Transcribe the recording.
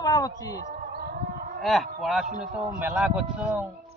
পড়া হচ্ছিস? পড়াশুনো তো মেলা করছো।